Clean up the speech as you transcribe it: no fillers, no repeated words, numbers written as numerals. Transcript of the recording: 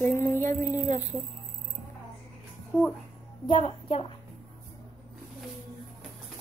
Soy muy habilidoso. Uy, ya va, ya va.